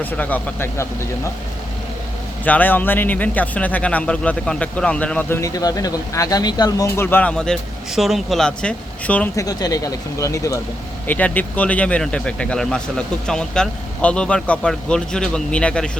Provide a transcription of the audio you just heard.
টাকা অফার থাকবে আপনাদের জন্য। যারাই অনলাইনে নেবেন, ক্যাপশনে থাকা নাম্বারগুলোতে কন্ট্যাক্ট করে অনলাইনের মাধ্যমে নিতে পারবেন। এবং আগামীকাল মঙ্গলবার আমাদের শোরুম খোলা আছে, শোরুম থেকেও চাইলে এই কালেকশনগুলো নিতে পারবেন। এটা ডিপ কলেজা মেরুন টাইপ একটা কালার, মাশাআল্লাহ খুব চমৎকার। All over copper gold জরি এবং মিনাকারি।